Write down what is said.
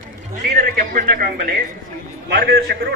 Shridhara Kempanna ಕಾಂಬಲೆ, ಮಾರ್ಗದರ್ಶಕರು.